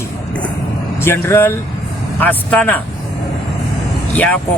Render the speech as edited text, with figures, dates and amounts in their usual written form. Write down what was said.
General असताना या.